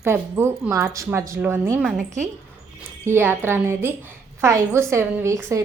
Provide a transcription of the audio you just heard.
ఫెబ్బు March మధ్యలోని మనకి ఈ యాత్ర అనేది 5-7 వీక్స్.